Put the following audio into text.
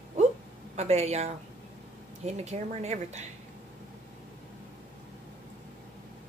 Oop, my bad, y'all. Hitting the camera and everything.